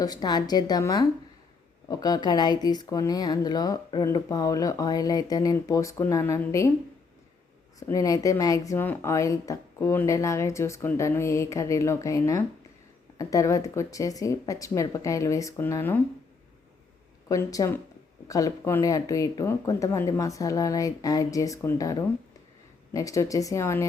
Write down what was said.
Start చేద్దామా? ఒక కడాయి తీసుకొని అందులో 2 పావులు ఆయిల్ అయితే నేను పోసుకున్నానండి. సో నేనైతే మ్యాక్సిమం ఆయిల్ తక్కువ ఉండేలాగే చూసుకుంటాను ఏ కర్రీలోకైనా. తర్వాతకి వచ్చేసి పచ్చిమిరపకాయలు వేసుకున్నాను. కొంచెం కలుపుకోండి అటు ఇటు. కొంతమంది మసాలాలు యాడ్ చేసుకుంటారు. నెక్స్ట్ వచ్చేసి ఆనియన్.